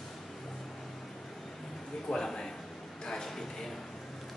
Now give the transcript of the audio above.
ไม่กลัวทำไมถ่าย speed test.